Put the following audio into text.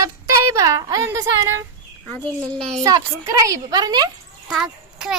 സബ്സ്ക്രൈബാ? അതെന്താ സാധനം? അതില്ലല്ലേ. സബ്സ്ക്രൈബ് പറഞ്ഞേ.